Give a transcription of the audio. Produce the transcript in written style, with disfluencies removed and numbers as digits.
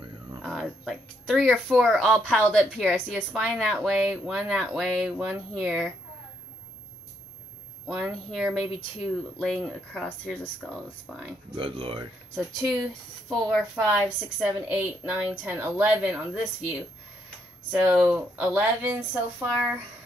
Yeah. Like 3 or 4 all piled up here. I see a spine that way, one that way, one here. One here, maybe two laying across. Here's a skull and spine. Good Lord. So 2, 4, 5, 6, 7, 8, 9, 10, 11 on this view. So 11 so far.